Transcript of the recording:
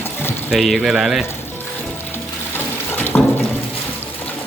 ใส่อีกหลายๆเลย